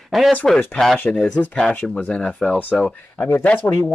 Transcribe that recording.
And that's where his passion is. His passion was NFL. So, I mean, if that's what he